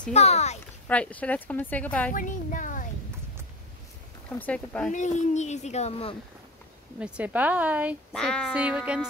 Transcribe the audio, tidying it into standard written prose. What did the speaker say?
Bye. Right, so let's come and say goodbye. 29. Come say goodbye. A million years ago, Mum. Let's say bye. Bye. See you again.